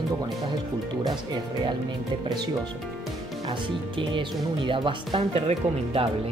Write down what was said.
Con estas esculturas es realmente precioso. Así que es una unidad bastante recomendable.